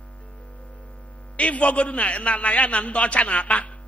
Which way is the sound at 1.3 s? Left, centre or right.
Left.